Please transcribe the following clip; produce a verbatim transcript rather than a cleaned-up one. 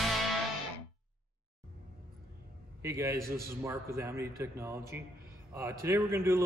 Hey guys, this is Mark with Amity Technology. Uh, today we're gonna do a little